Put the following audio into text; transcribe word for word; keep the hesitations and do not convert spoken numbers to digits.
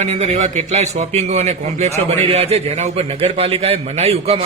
ની અંદર એવા કેટલાય શોપિંગો અને કોમ્પ્લેક્સો બની રહ્યા છે, જેના ઉપર નગરપાલિકાએ મનાઈ હુકમ.